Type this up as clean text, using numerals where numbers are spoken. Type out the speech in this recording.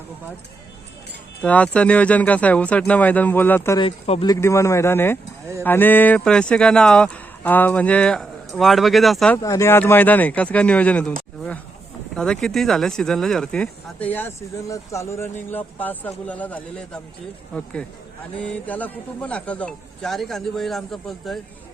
तर आजचं नियोजन कसं आहे? उसाटणं मैदान बोलला तर एक पब्लिक डिमांड मैदान आहे आणि प्रेक्षकांना म्हणजे वाट बघत असतात आणि आज मैदान आहे. कसं काय नियोजन आहे तुमचं? बघा. दादा, किती झाले सीझनला शर्ती? आता या सीझनला चालू रनिंगला 5-6 गुलाला झालेले आहेत आमचे. आणि त्याला कुटुंब नाका जाऊ चारही कांदी बैल आमचा पलतोय.